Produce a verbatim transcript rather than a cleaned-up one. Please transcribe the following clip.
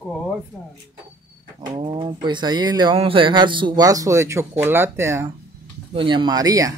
Cosa. Oh, pues ahí le vamos a dejar su vaso de chocolate a doña María.